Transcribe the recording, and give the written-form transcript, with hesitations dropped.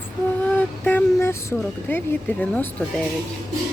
Темне 49,99.